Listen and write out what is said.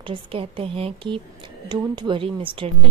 Doctors कहते हैं कि don't worry mister.